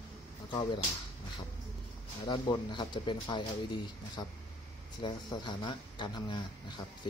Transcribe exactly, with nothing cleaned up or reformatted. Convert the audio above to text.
แล้วก็เวลานะครับ ด้านบนนะครับจะเป็นไฟ แอล อี ดี นะครับ แสดงสถานะการทำงานนะครับ